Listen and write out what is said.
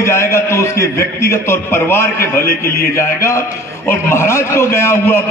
जाएगा तो उसके व्यक्तिगत और परिवार के भले के लिए जाएगा। और महाराज को गया हुआ।